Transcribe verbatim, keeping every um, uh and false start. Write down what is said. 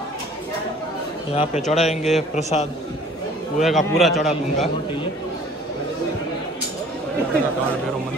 यहाँ पे चढ़ाएंगे प्रसाद, पूरे का पूरा चढ़ा दूंगा। काल भैरव।